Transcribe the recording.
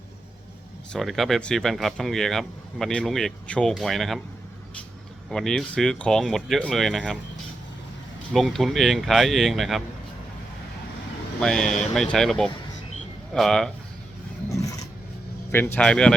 สวัสดีครับ FC แฟนคลับช่องเอกครับ วันนี้ลุงเอกโชว์หวยนะครับ วันนี้ซื้อของหมดเยอะเลยนะครับ ลงทุนเองขายเองนะครับ ไม่ใช้ระบบ เฟรนไชส์หรืออะไร